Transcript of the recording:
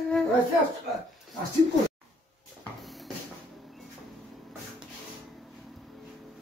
Растяжка, а стенку.